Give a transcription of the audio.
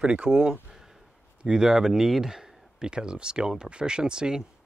Pretty cool. You either have a need because of skill and proficiency,